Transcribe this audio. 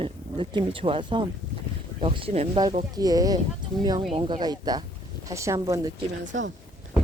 느낌이 좋아서 역시 맨발 걷기에 분명 뭔가가 있다. 다시 한번 느끼면서.